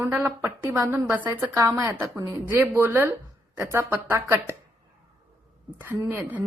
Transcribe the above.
तोंडाला पट्टी बांधून बसायचं काम आहे आता. कुणी जे बोलल त्याचा पत्ता कट. धन्य धन्य.